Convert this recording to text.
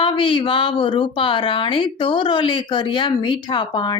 આવી વાવ રૂપા રાણી, તોરલે કર્યા મીઠા પાણી.